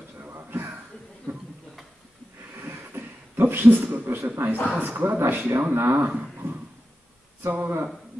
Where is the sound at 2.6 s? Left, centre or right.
Right.